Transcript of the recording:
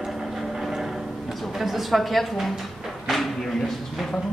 Das ist verkehrt rum. Hier und jetzt ist wieder falsch.